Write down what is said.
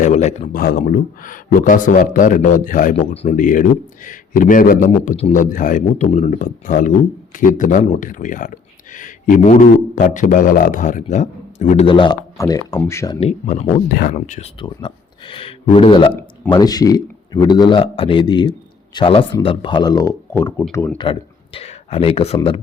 లేఖన భాగములు లూకా సువార్త 2వ అధ్యాయం 1 నుండి 7, యిర్మీయా గ్రంథం 39వ అధ్యాయము 9 నుండి 14, కీర్తన 126. ఈ మూడు పాఠ్యభాగాల ఆధారంగా విడుదల అనే అంశాన్ని మనము ధ్యానం చేస్తూ ఉన్నాం. విడుదల, మనిషి విడుదల అనేది చాలా సందర్భాలలో కోరుకుంటూ ఉంటాడు. అనేక సందర్భాలు.